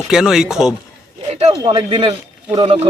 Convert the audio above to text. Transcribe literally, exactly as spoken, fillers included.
কেন এই ক্ষোভ? এটা অনেক দিনের পুরনো।